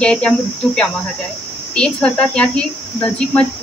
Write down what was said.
ત્યાં મૃત્યુ પામ્યા હતા. તે છતાં ત્યાંથી નજીકમાં જ.